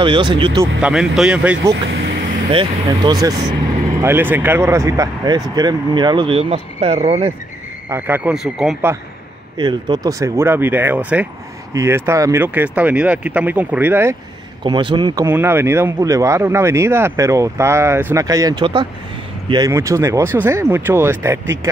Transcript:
Videos en YouTube, también estoy en Facebook, ¿eh? Entonces ahí les encargo, racita, ¿eh? Si quieren mirar los videos más perrones, acá con su compa el Toto Segura Videos, ¿eh? Y esta, miro que esta avenida aquí está muy concurrida, ¿eh? Como es como una avenida, un bulevar, una avenida, pero es una calle anchota y hay muchos negocios, ¿eh? Mucho estética.